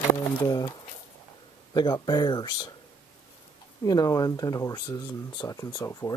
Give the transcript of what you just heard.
And they got bears, you know, and horses and such and so forth.